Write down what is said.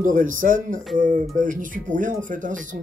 D'Orelsan, je n'y suis pour rien en fait, hein, ce sont